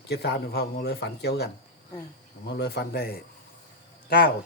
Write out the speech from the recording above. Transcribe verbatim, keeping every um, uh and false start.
เจ็ดสามเนี่ยพอหมารวยฝันเกี่ยวกัน อ่า หมารวยฝันได้ เก้า